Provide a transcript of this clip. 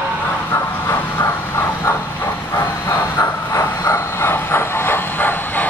(no speech)